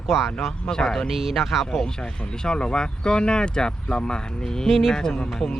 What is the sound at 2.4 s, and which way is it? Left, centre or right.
Speech, left.